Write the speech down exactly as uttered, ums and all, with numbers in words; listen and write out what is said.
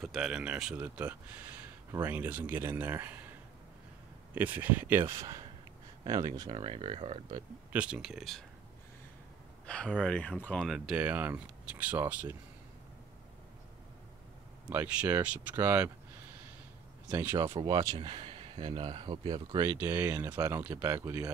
Put that in there so that the rain doesn't get in there. If, if, I don't think it's gonna rain very hard, but just in case. Alrighty, I'm calling it a day. I'm exhausted. Like, share, subscribe. Thanks y'all for watching, and I uh, hope you have a great day. And if I don't get back with you,